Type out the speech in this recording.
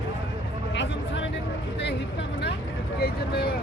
আজম সারের হিট পাবো না, এই জন্য।